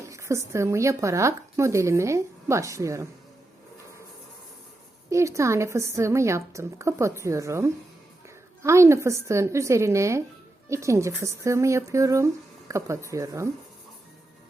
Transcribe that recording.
İlk fıstığımı yaparak modelime başlıyorum. Bir tane fıstığımı yaptım. Kapatıyorum. Aynı fıstığın üzerine ikinci fıstığımı yapıyorum. Kapatıyorum.